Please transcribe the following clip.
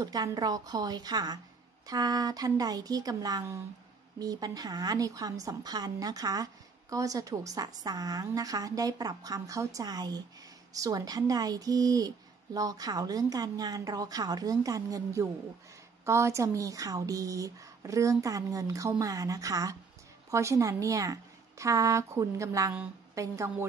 ดการรอคอยค่ะ ถ้าท่านใดที่กำลังมีปัญหาในความสัมพันธ์นะคะ ก็จะถูกสะสางนะคะ ได้ปรับความเข้าใจ ส่วนท่านใดที่รอข่าวเรื่องการงาน รอข่าวเรื่องการเงินอยู่ ก็จะมีข่าวดีเรื่องการเงินเข้ามานะคะ เพราะฉะนั้นเนี่ย ถ้าคุณกำลังเป็นกังวล